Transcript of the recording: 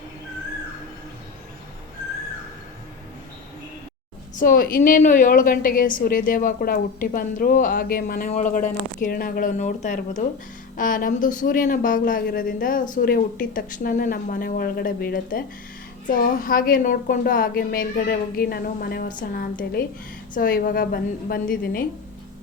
So ಇನ್ನೇನು 7 ಗಂಟೆಗೆ ಸೂರ್ಯದೇವ ಕೂಡ ಹುಟ್ಟಿ ಬಂದರು. ಹಾಗೆ ಮನೆ ಒಳಗಡೆನೂ ಕಿರಣಗಳು ನೋಡ್ತಾ ಇರ್ಬೋದು. ನಮ್ಮದು ಸೂರ್ಯನ ಬಾಗಿಲಾಗಿರೋದ್ರಿಂದ ಸೂರ್ಯ ಹುಟ್ಟಿದ ತಕ್ಷಣವೇ ನಮ್ಮ ಮನೆ ಒಳಗಡೆ ಬೀಳುತ್ತೆ. ಸೊ ಹಾಗೆ ನೋಡಿಕೊಂಡು ಹಾಗೆ ಮೇಲ್ಗಡೆ ಹೋಗಿ ನಾನು ಮನೆ ಒರೆಸೋಣ ಅಂತೇಳಿ ಸೊ ಇವಾಗ ಬಂದಿದ್ದೀನಿ.